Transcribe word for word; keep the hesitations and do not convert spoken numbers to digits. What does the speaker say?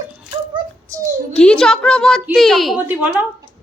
কি চক্রবর্তী? চক্রবর্তী বলো।